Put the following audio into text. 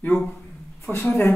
Jo, for sådan.